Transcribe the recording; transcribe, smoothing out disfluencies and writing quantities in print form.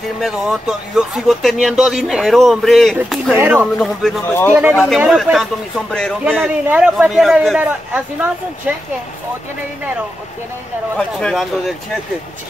Yo sigo teniendo dinero, hombre. Dinero. No, hombre, no, tiene dinero, pues. Mi sombrero, hombre. Tiene dinero, pues, tiene dinero. Así no hace un cheque. O tiene dinero, o tiene dinero. Hablando del cheque.